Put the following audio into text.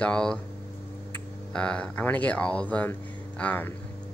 Doll. I want to get all of them.